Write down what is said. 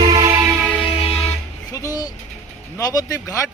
শুধু নবদ্বীপ ঘাট।